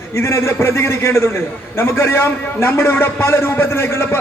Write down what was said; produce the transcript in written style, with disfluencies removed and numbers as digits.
ഇതിനെതിരെ പ്രതികരിക്കേണ്ടതുണ്ട്. നമുക്കറിയാം, നമ്മുടെ ഇവിടെ പല രൂപത്തിലേക്കുള്ള